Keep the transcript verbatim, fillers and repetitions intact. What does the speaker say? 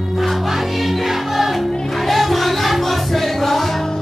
Hey, my life must favor.